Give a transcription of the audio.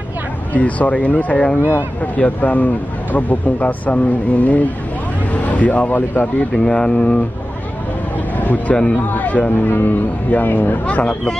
Di sore ini sayangnya kegiatan Rebo Pungkasan ini diawali tadi dengan hujan-hujan yang sangat lebat.